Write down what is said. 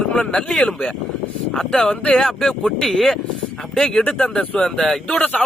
இருக்கும்ல நல்லி எலும்பு, அதை வந்து அப்படியே கொட்டி அப்படியே எடுத்து அந்த இதோட.